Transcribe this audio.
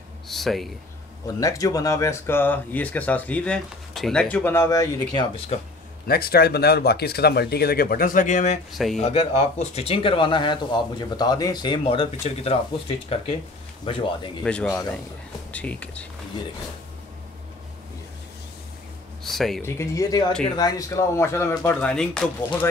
सही है। और नेक जो बना हुआ है इसका, ये इसके साथ स्लीव है। और नेक जो बना हुआ है ये देखें आप, इसका नेक स्टाइल बना है और बाकी इसके साथ मल्टी कलर के बटन्स लगे हुए हैं। सही है। अगर आपको स्टिचिंग करवाना है तो आप मुझे बता दें, same model picture की तरह आपको स्टिच करके भिजवा देंगे। भिजवा देंगे। ठीक है जी। ये देखें, सही है। ठीक है जी, ये थे आज के डिज़ाइन। इसके अलावा माशाल्लाह मेरे पास डिज़ाइनिंग तो बहुत।